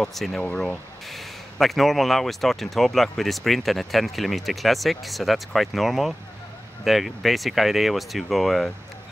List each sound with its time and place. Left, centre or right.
0.0 s speech: centre
0.4 s speech: left
1.0 s speech: centre